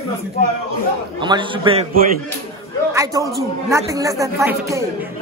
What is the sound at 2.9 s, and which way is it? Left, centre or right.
A man's voice, centre.